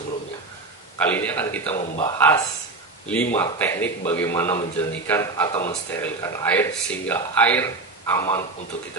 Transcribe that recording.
Sebelumnya. Kali ini akan kita membahas 5 teknik bagaimana menjernihkan atau mensterilkan air sehingga air aman untuk kita.